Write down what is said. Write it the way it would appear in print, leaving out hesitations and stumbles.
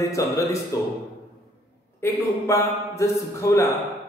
चंद्र दिसतो. एक भोपळा जर सुकवला.